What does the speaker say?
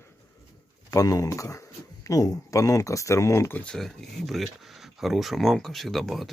Панонка. Ну, панонка з термонкою — це гібрид. Хороша мамка, завжди багато.